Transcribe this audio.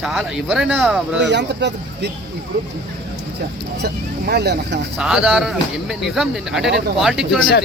చాలా ఎవరైనా ఇప్పుడు ఎంత పెద్ద ఇప్పుడు మాట్లాడానా? సాధారణ నిజం అంటే నేను పాలిటిక్స్.